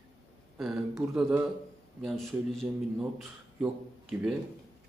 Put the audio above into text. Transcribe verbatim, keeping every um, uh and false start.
Ee, burada da yani söyleyeceğim bir not yok gibi.